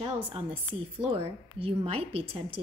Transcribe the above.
Shells on the sea floor, you might be tempted.